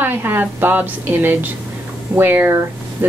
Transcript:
I have Bob's image where the